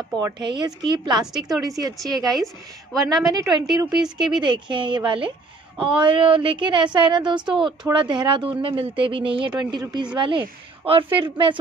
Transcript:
Pot है ये, इसकी प्लास्टिक थोड़ी सी अच्छी है गाइस, वरना मैंने 20 रुपीज़ के भी देखे हैं ये वाले। और लेकिन ऐसा है ना दोस्तों, थोड़ा देहरादून में मिलते भी नहीं है 20 रुपीज़ वाले। और फिर मैं